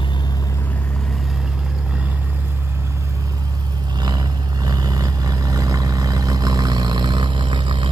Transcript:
(no speech)